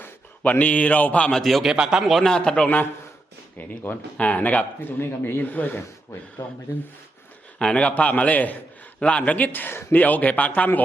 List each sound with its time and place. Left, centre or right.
0.0 s a man's voice: left
1.3 s a man's voice: centre
1.7 s speech: centre
2.2 s a man's voice: centre
3.6 s speech: left
6.4 s speech: left
7.6 s speech: centre